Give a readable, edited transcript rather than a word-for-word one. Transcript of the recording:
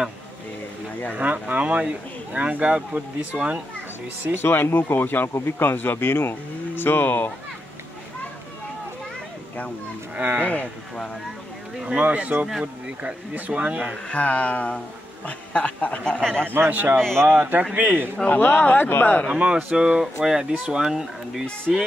Mama, young girl, put this one. Do you see? So en bu ko chon ko bi kanzu abino. So Mama also put this one. Mashallah, takbir. Allahu Akbar. Mama also wear this one and we see.